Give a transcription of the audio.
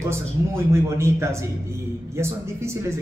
Cosas muy, muy bonitas y ya son difíciles de